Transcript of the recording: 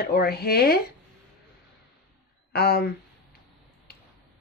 Or a hair.